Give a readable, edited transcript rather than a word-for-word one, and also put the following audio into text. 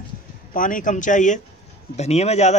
पानी कम चाहिए, धनिया में ज़्यादा।